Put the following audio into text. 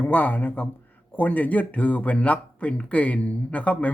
ว่านะครับ ควรจะยึดถือเป๋นหลักเป๋นเกณฑ์นะครับ